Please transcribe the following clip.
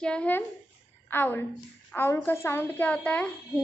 क्या है? Owl. Owl का साउंड क्या होता है?